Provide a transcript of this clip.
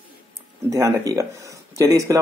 ध्यान रखिएगा। चलिए इसके अलावा।